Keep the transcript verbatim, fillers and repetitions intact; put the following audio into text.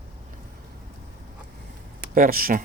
Перша.